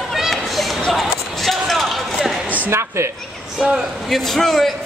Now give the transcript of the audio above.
Shut up, okay. Snap it. So you threw it.